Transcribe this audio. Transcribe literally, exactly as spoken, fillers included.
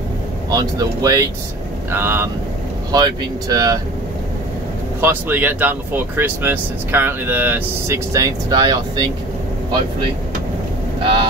Onto the wheat, um, hoping to possibly get done before Christmas. It's currently the sixteenth today, I think, hopefully. Uh,